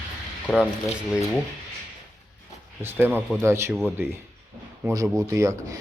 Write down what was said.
Кран для зливу. Система подачі води. Може бути як